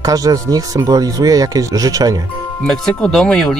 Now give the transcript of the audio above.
Każde z nich symbolizuje jakieś życzenie. W Meksyku domy i ulice.